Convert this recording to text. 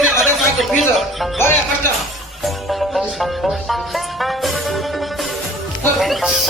ಅದೇ ಸಾಕು ಫೀಸು. ಬಾಯ ಫಸ್ಟ್.